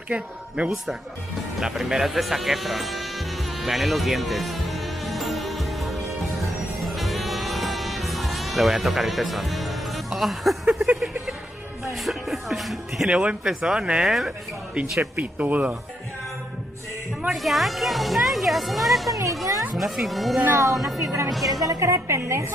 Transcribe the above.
¿Qué? Me gusta. La primera es de Zac Efron. Vean los dientes. Le voy a tocar el pezón. Oh. Tiene buen pezón, ¿eh? Pinche pitudo. Amor, ¿ya? ¿Qué onda? ¿Llevas una hora con ella? Es una figura. No, una figura. ¿Me quieres ver la cara de pendejo?